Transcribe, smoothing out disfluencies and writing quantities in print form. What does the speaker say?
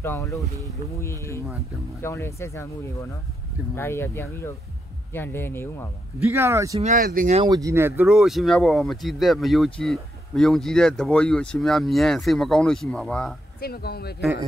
တောင်လို့တွေလူမှုရေး တင်မတင်မ ကြောင်းလဲဆက်ဆံမှုတွေပေါ့နော် တင်မ ဒါတွေကပြန်ပြီးတော့ပြန်လဲနေဦးမှာပါ။ အဓိကတော့အရှင်မြတ်ရဲ့သင်္ကန်းဝတ်ကြီးနဲ့သူတို့အရှင်မြတ်ဘောမကြည်သက်မယုံကြည်မယုံကြည်တဲ့သဘောကြီးကိုအရှင်မြတ်မြင်စိတ်မကောင်းလို့ရှိမှာပါ။ စိတ်မကောင်းပဲဖြစ်ပါ။